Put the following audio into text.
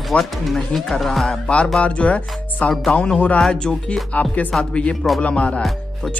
Work नहीं कर रहा है, बार बार जो है शट डाउन हो रहा है, जो कि आपके साथ भी ये प्रॉब्लम आ रहा है। तो।